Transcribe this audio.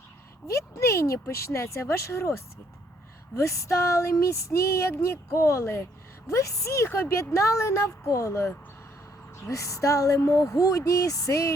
Віднині почнеться ваш розсвіт. Ви стали міцні, як ніколи. Ви всіх об'єднали навколо. Ви стали могутні й сильні.